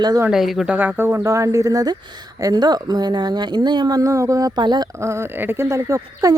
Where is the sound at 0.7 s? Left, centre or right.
Right.